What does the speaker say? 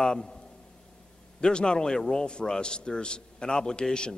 There's not only a role for us, there's an obligation.